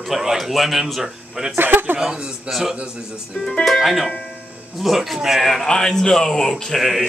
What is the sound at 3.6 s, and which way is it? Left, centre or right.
Speech, centre.